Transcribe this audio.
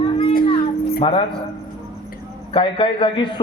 महाराज, काय काय जागी.